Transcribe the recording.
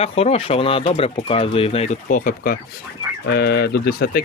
Хороша, вона добре показує, в неї тут похибка до 10.